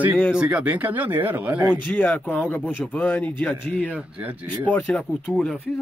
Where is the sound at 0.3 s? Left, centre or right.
Right.